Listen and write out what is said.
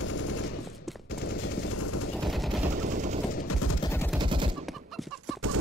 (no speech)